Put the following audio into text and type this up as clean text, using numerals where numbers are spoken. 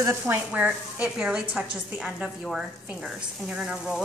To the point where it barely touches the end of your fingers, and you're going to roll